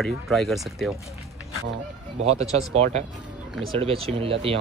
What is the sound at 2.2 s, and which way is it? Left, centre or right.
Speech, right.